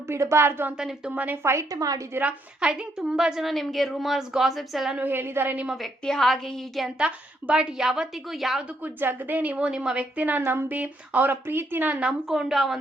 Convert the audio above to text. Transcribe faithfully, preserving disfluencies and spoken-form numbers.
ಬಿಡಬಾರ್ದು ಅಂತ ನೀವು ತುಂಬಾನೇ ಫೈಟ್ ಮಾಡಿದ್ದೀರಾ. I think ತುಂಬ ಜನ ನಿಮಗೆ ರೂಮರ್ಸ್, ಗಾಸಿಪ್ಸ್ ಎಲ್ಲಾನು ಹೇಳಿದ್ದಾರೆ ನಿಮ್ಮ ವ್ಯಕ್ತಿ ಹಾಗೆ ಹೀಗೆ ಅಂತ. ಬಟ್ ಯಾವತ್ತಿಗೂ ಯಾವುದಕ್ಕೂ ಜಗದೆ ನೀವು ನಿಮ್ಮ ವ್ಯಕ್ತಿನ ನಂಬಿ, ಅವರ ಪ್ರೀತಿನ ನಂಬ್ಕೊಂಡು ಆ ಒಂದು.